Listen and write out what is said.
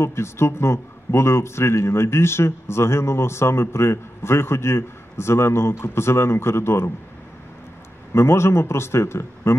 Підступно були обстріляні. Найбільше загинуло саме при виході зеленим коридором. Ми можемо простити? Ми